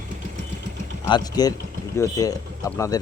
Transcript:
আজকের ভিডিওতে আপনাদের।